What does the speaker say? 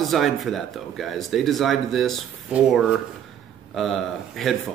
Designed for that though, guys. They designed this for headphones.